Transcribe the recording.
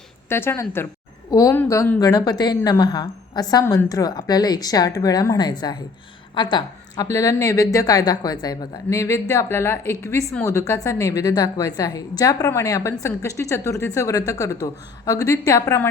त्याच्यानंतर ओम गं गणपते नमहा असा मंत्र आपल्याला 108 वेळा म्हणायचा आहे. आता आपल्याला नैवेद्य काय दाखवायचा आहे बघा. नैवेद्य आपल्याला 21 मोदकाचा नैवेद्य दाखवायचा आहे. ज्याप्रमाणे आपण संकष्टी चतुर्थीचं व्रत करतो अगदी त्याप्रमाणे.